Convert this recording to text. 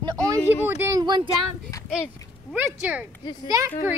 The only people who didn't went down is Richard, Zachary.